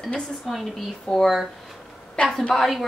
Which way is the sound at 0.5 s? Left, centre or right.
Centre.